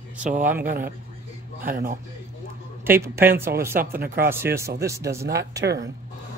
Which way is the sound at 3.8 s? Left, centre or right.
Right.